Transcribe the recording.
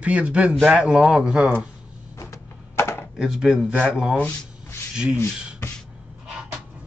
It's been that long, huh? It's been that long? Jeez.